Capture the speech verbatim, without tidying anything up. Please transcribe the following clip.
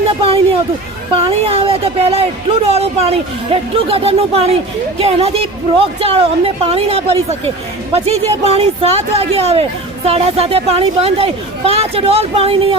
અંદર પાણી નહીં આવતું. પાણી આવે તો પહેલાં એટલું ડોળું પાણી, એટલું ગટરનું પાણી કે એનાથી રોગચાળો, અમને પાણી ના ભરી શકે. પછી જે પાણી સાત વાગે આવે, સાડા સાતે પાણી બંધ થાય, પાંચ ડોલ પાણી નહીં.